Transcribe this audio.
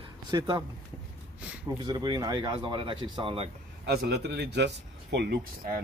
Setup. Proof is in the pudding. Now you guys know what it actually sounds like. It's literally just for looks and.